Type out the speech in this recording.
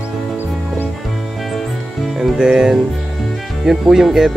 And then, yun po yung